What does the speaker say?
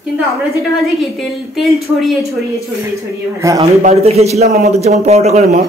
কিন্তু আমরা যেটা ভাজি কি তেল তেল ছড়িয়ে ছড়িয়ে ছড়িয়ে ছড়িয়ে ভাজি। হ্যাঁ, আমি বাড়িতে খেয়েছিলাম, আমাদের যেমন পরোটা করে মা।